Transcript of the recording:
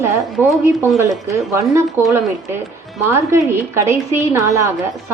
போகி பொங்கலுக்கு வண்ண கோலமிட்டு மார்கழி கடைசி நாளாக.